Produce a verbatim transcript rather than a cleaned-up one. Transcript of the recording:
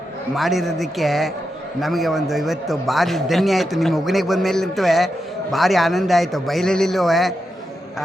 ಮಾಡಿರೋದಕ್ಕೆ ನಮಗೆ ಒಂದು ಇವತ್ತು ಭಾರಿ ಧನ್ಯ ಆಯಿತು. ನಿಮ್ಮ ಉಗನೆಗೆ ಬಂದ ಮೇಲಂತೂ ಭಾರಿ ಆನಂದ ಆಯಿತು. ಬೈಲಹಳ್ಳಿಲೂ.